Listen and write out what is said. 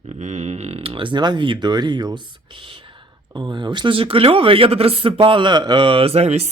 Зняла відео, Reels. Ой, вийшло дуже кльово, я тут розсипала замість.